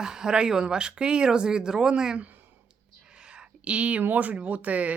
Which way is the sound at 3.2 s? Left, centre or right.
Centre.